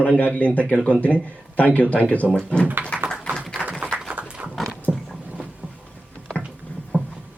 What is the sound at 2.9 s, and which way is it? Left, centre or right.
Tap, centre.